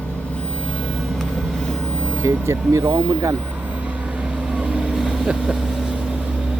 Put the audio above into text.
K7 มีร้องเหมือนกัน